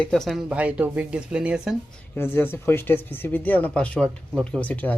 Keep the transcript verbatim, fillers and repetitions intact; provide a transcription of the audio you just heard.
দেখতে পাচ্ছেন ভাই, এটাও বিগ ডিসপ্লে নিয়েছেন, কিন্তু four stage PCB দিয়ে আপনার পাঁচশো watt load capacity.